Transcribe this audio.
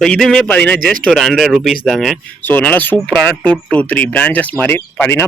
So இதுவுமே பார்த்தீங்கன்னா just ஒரு 100 ருபீஸ் தாங்க. ஸோ நல்லா சூப்பரான 2 to 3 branches மாதிரி பார்த்தீங்கன்னா.